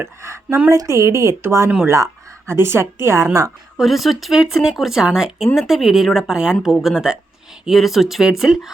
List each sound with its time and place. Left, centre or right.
0.0 s a woman's voice: right
3.8 s speech: centre